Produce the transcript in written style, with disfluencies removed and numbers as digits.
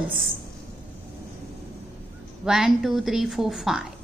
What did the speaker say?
1, 2, 3, 4, 5.